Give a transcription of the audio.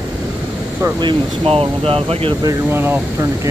Start leaving the smaller ones out. If I get a bigger one, I'll turn the camera.